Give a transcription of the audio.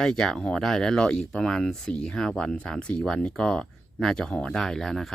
ล้จะห่อได้แล้วรออีกประมาณ 4-5 วัน 3-4 วันนี้ก็น่าจะห่อได้แล้วนะครับ